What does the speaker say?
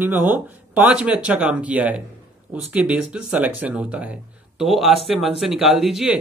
में हो, 5 में अच्छा काम किया है, उसके बेस पे सिलेक्शन होता है। तो आज से मन से निकाल दीजिए।